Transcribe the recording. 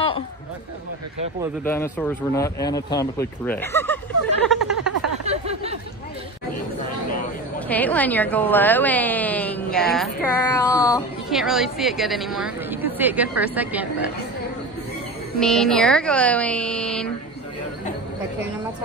A couple of the dinosaurs were not anatomically correct. Caitlin, you're glowing. Thanks, girl. You can't really see it good anymore. You can see it good for a second, but Neen, you're glowing.